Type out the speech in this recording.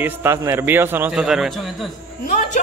¿Estás nervioso o no estás nervioso? No,